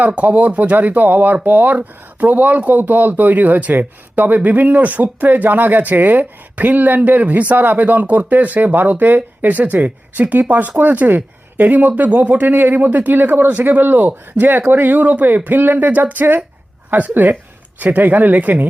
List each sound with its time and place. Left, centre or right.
0.0 s speech: right